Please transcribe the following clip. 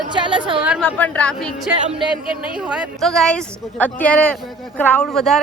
ચાલો, સવારમાં પણ ટ્રાફિક છે, અમને એમ કે નહીં હોય. તો ગાઈસ, અત્યારે ક્રાઉડ વધારે.